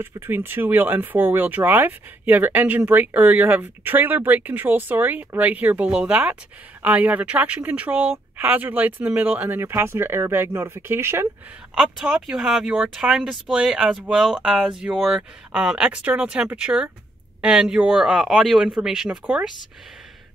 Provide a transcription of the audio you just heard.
Between two-wheel and four-wheel drive. You have your engine brake, or you have trailer brake control, sorry, right here below that. You have your traction control, hazard lights in the middle, and then your passenger airbag notification. Up top, you have your time display as well as your external temperature and your audio information, of course.